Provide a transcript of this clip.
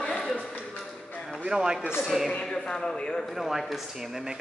We don't like this team. Found all the other. We don't like this team. They make